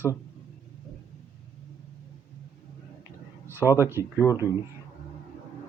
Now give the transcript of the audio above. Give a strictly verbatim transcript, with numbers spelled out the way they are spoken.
Sağdaki gördüğünüz.